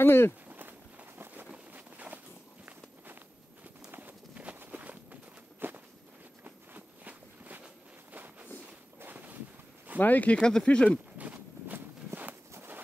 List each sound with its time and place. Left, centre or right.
0.0 s speech: left
0.5 s run: right
3.9 s clip-clop: right
4.6 s walk: right
8.1 s a sound: right
9.0 s boat: right
9.9 s speech: left
11.1 s walk: right
12.5 s a sound: right